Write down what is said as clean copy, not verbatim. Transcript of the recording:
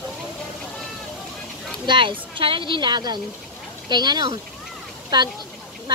Guys, tsada din lagan. Kay ngano, pag